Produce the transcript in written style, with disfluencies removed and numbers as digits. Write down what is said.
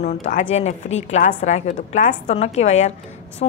તો આજે એને ફ્રી ક્લાસ રાખ્યો. તો ક્લાસ તો ન કહેવાય યાર, શું.